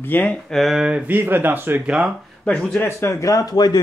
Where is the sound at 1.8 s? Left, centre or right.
Centre.